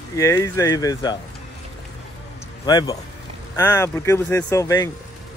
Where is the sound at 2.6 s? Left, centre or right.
Centre.